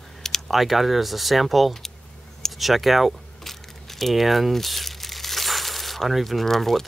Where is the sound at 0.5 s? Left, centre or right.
Centre.